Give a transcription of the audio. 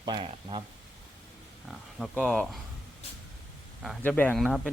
8 นะครับ แล้วก็ จะแบ่งนะครับเป็น